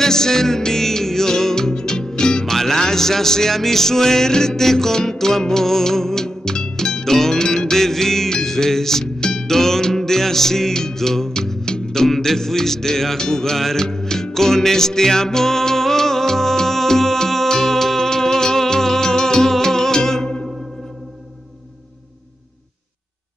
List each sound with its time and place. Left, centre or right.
0.0 s music: centre
2.4 s music: centre
9.2 s music: left
9.5 s music: centre